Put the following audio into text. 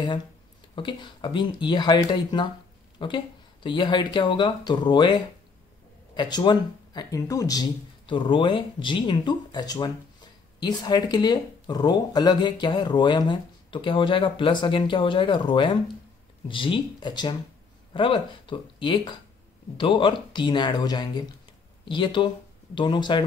है। ओके, अभी ये हाइट है इतना, ओके, तो ये हाइट क्या होगा, तो रो ए H1 into जी, तो rho A G into H1। इस हाइट के लिए रो अलग है, क्या है, रो एम है, तो क्या हो जाएगा, प्लस अगेन क्या हो जाएगा, रो M G H M, बराबर। तो 1, 2 और 3 ऐड हो जाएंगे, ये तो दोनों साइड।